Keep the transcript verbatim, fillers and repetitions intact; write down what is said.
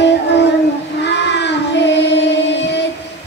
Hafid.